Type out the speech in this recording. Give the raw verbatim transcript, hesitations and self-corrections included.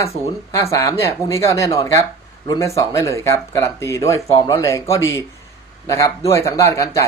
ห้าศูนย์ ห้าสาม เนี่ยพวกนี้ก็แน่นอนครับลุ้นเม็ดสองได้เลยครับการันตีด้วยฟอร์มร้อนแรงก็ดี นะครับด้วยทางด้านการจ่าย